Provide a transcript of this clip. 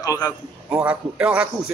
Anraku. Anraku. Et Anraku, c'est